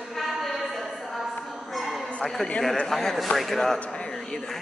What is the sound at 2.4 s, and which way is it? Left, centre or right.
A man's voice, centre.